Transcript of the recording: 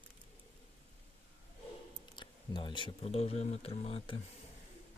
Далі продовжуємо тримати.